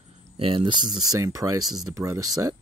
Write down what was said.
And this is the same price as the Beretta set.